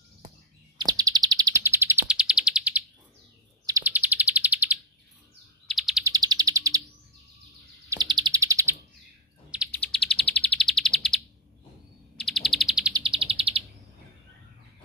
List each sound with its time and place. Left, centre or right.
0.7 s bird: centre
5.7 s chirp: centre
6.0 s bird: centre
7.9 s bird: centre
9.7 s bird: centre
12.9 s bird: right